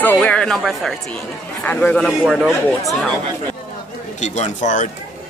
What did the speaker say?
So we're number 13 and we're going to board our boat now. Keep going forward.